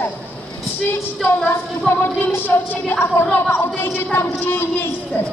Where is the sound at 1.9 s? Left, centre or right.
Left.